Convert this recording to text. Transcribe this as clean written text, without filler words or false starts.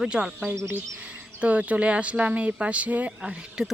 জলপাইগুড়ির। তো চলে আসলাম এই পাশে, আর একটু।